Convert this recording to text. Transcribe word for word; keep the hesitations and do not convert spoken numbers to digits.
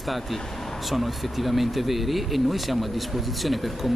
Stati sono effettivamente veri e noi siamo a disposizione per